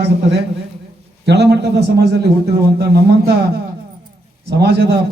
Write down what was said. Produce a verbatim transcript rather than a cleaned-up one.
ಆಗುತ್ತದೆ. ಕೆಳಮಟ್ಟದ ಸಮಾಜದಲ್ಲಿ ಹುಟ್ಟಿರುವಂತ ನಮ್ಮಂತ ಸಮಾಜದ.